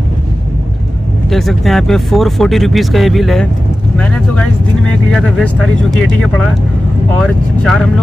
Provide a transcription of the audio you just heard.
देख सकते हैं यहाँ पे 440 रुपीज़ का ये बिल है। मैंने तो गाइस दिन में एक लिया था वेज थाली जो कि 80 के पड़ा, और 4 हम लोग।